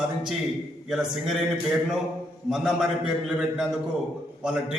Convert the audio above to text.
సాధించి ఇలా సింగరేణి పేరును, మందమర్రి పేరు నిలబెట్టినందుకు వాళ్ళ.